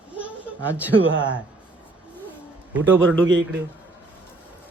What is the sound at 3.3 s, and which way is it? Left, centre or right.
Speech, right.